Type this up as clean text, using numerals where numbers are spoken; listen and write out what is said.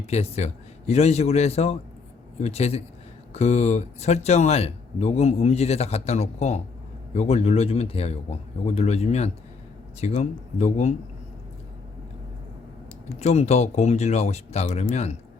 Mbps 이런 식으로 해서 그 설정할 녹음 음질에다 갖다 놓고 요걸 눌러주면 돼요. 요거 눌러주면 지금 녹음 좀 더 고음질로 하고 싶다 그러면.